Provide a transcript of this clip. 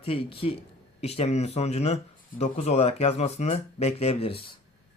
2 işleminin sonucunu 9 olarak yazmasını bekleyebiliriz.